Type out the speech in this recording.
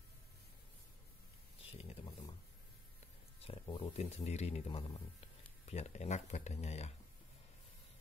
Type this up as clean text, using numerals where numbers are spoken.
Sini teman-teman, saya urutin sendiri nih teman-teman, biar enak badannya ya.